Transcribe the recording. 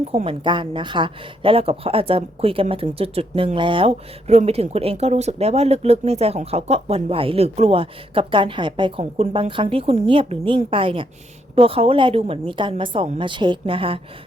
คงเหมือนกันนะคะ และเรากับเขาอาจจะคุยกันมาถึงจุดจุดหนึ่งแล้ว รวมไปถึงคุณเองก็รู้สึกได้ว่าลึกๆ ในใจของเขาก็หวั่นไหวหรือกลัวกับการหายไปของคุณบางครั้งที่คุณเงียบหรือนิ่งไปเนี่ย ตัวเขาแลดูเหมือนมีการมาส่องมาเช็คนะคะ